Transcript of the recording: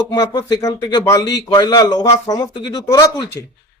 মারফত সেখান থেকে বালি, কয়লা, লোহা সমস্ত কিছু তোরা তুলছে।